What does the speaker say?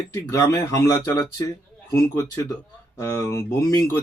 একটি গ্রামে হামলা চালাচ্ছে, খুন করছে, বোম্বিং করছে।